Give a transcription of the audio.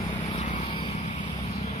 (no speech)